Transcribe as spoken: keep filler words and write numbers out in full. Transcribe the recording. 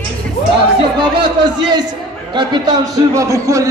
А, все два батла здесь. Капитан Шива выходит.